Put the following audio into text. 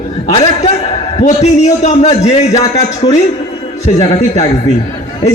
আর একটা, প্রতিনিয়ত আমরা যে যা কাজ করি সে জায়গাতেই ট্যাক্স দিই। এই।